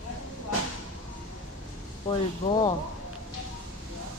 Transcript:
Pulbo.